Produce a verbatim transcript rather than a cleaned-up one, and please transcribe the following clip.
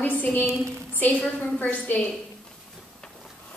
Be singing Safer from First Date.